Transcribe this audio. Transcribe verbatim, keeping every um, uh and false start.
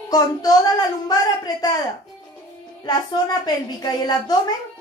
Con toda la lumbar apretada, la zona pélvica y el abdomen.